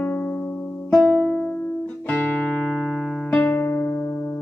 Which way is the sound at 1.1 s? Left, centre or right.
Centre.